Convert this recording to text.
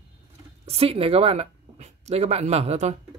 Xịn này các bạn ạ. Đây các bạn mở ra thôi.